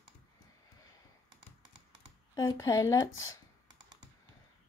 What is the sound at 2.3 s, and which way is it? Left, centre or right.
Speech, centre.